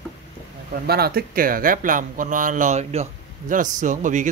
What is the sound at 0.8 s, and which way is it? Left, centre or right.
Speech, right.